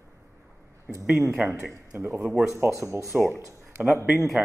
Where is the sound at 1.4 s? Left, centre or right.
Right.